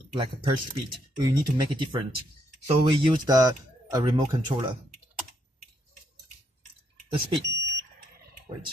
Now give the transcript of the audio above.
like per speed. We need to make it different. So we use the remote controller. The speed. Wait.